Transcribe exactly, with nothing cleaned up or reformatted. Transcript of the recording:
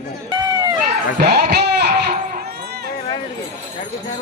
కేక!